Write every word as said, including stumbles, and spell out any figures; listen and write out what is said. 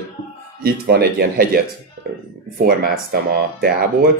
Itt van egy ilyen hegyet, formáztam a teából.